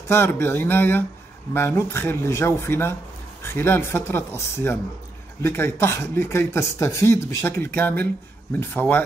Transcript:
نختار بعناية ما ندخل لجوفنا خلال فترة الصيام لكي تستفيد بشكل كامل من فوائد.